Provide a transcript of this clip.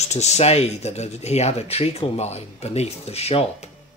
To say that he had a treacle mine beneath the shop.